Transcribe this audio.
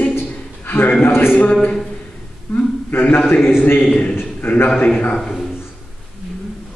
It? How No, would this work? No, nothing is needed and nothing happens.